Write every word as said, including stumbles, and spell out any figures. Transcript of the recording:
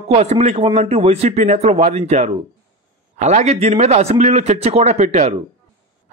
హక్కు అసెంబ్లీకి ఉందంటూ వైసీపీ నేతలు వాదించారు. అలాగే దీని మీద అసెంబ్లీలో చర్చ కూడా పెట్టారు.